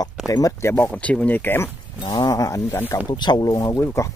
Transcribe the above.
Cây mít và bo còn siêu nhây kẽm. Đó, ảnh cộng thuốc sâu luôn hả quý bà con.